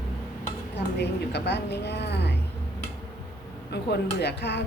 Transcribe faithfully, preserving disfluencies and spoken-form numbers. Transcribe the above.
ทำเองอยู่กับบ้านง่ายๆ บางคนเบื่อข้าว